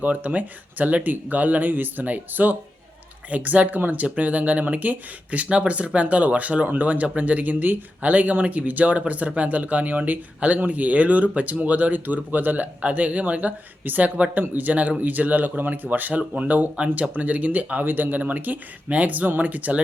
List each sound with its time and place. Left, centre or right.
0.0 s speech: right